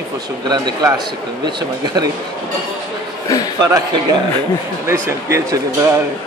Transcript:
Fosse un grande classico, invece magari farà cagare. Noi siamo qui a celebrare.